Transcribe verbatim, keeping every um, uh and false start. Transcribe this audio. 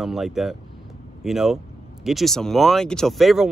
Something like that. You know, get you some wine, get your favorite